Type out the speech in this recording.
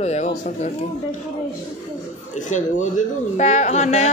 हो जाएगा ऊपर करके। इसका वो दे दूँ। हाँ, नया।